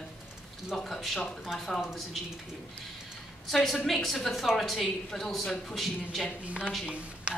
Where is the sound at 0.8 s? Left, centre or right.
Centre.